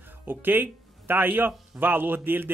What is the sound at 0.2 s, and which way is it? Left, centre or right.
A man's voice, right.